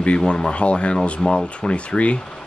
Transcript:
Be one of my Hollow Handles Model 23.